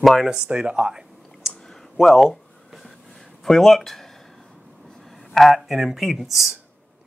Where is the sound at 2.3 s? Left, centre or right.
Centre.